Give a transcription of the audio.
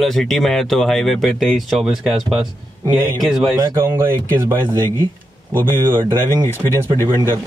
City में है तो हाईवे पे 23-24 के आसपास या 21-22। मैं कहूँगा 21-22 देगी, वो भी ड्राइविंग एक्सपीरियंस पे डिपेंड करता।